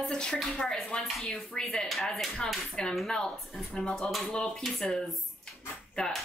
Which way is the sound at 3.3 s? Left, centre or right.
Centre.